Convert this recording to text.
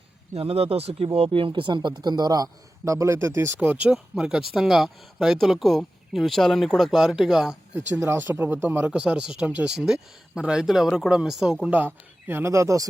ఈ అన్నదాత సుఖీభవ పిఎం కిసాన్ పథకం ద్వారా డబ్బులు అయితే తీసుకోవచ్చు. మరి ఖచ్చితంగా రైతులకు ఈ విషయాలన్నీ కూడా క్లారిటీగా ఇచ్చింది రాష్ట్ర ప్రభుత్వం, మరొకసారి స్పష్టం చేసింది. మరి రైతులు ఎవరు కూడా మిస్ అవ్వకుండా ఈ అన్నదాత.